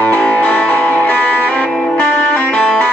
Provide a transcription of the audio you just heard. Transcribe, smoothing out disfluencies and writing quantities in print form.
(no speech)